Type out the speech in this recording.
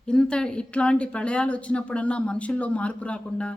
ఇట్లాంటి ప్రళయాలు వచ్చినప్పుడన్నా మనుషుల్లో మార్పు రాకుండా.